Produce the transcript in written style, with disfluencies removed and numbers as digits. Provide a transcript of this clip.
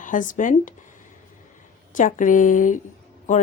Husband চাকরি করে।